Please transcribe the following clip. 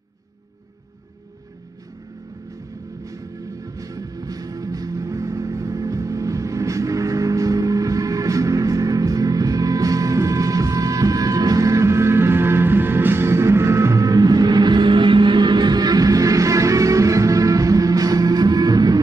(no speech)